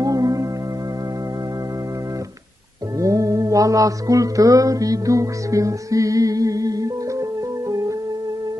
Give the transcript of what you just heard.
Cu al ascultării Duh sfințit.